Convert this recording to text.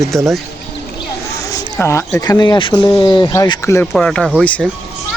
বিদ্যালয়। এখানেই আসলে হাই স্কুলের পড়াটা হয়েছে।